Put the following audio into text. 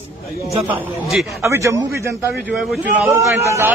जताया। जी, अभी जम्मू की जनता भी जो है वो चुनावों का इंतजार।